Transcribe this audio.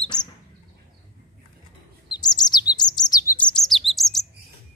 (no speech)